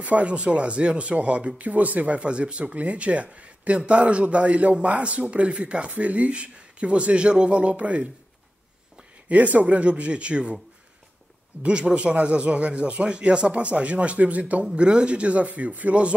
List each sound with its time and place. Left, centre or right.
0.0 s speech: right
9.3 s speech: right
11.6 s speech: right